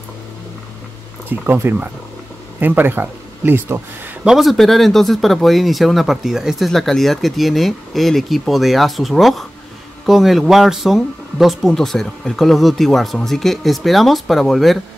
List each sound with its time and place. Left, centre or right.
1.3 s speech: right
4.2 s speech: centre